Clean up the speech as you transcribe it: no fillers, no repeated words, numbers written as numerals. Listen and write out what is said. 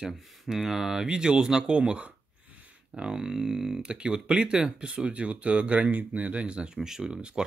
Видел у знакомых такие вот плиты, вот гранитные, да, не знаю, чем еще из